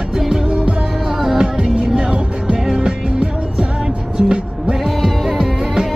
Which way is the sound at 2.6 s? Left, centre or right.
Centre.